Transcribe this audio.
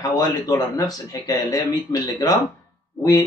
حوالي دولار، نفس الحكاية اللي هي 100 مللي جرام.